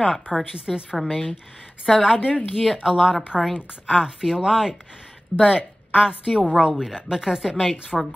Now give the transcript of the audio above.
Not purchase this from me. So I do get a lot of pranks, I feel like, but I still roll with it because it makes for